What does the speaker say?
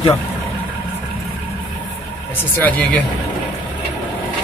Aqui, ó. Essa estradinha aqui.